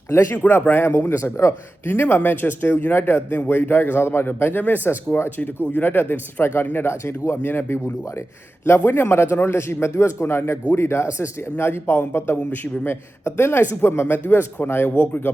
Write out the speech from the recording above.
လက်ရှိခုန Bryan Mbeumo နဲ့ဆက်ပြီးအဲ့တော့ဒီနေ့မှာ Manchester United အသင်းဝယ်ယူထားတဲ့ကစားသမားတွေ Benjamin Sesko ကအချိန်တစ်ခု United အသင်း striker အနေနဲ့ဒါအချိန်တစ်ခုအမြဲတမ်းပေးဖို့လိုပါတယ်။ Left wing နဲ့မှာဒါကျွန်တော်တို့လက်ရှိ Matheus Cunha နဲ့ goal တွေဒါ assist တွေအများကြီးပါဝင်ပတ်သက်မှုမရှိပေမဲ့အသင်းလိုက်စုဖွဲ့မှာ Matheus Cunha ရဲ့ work rate က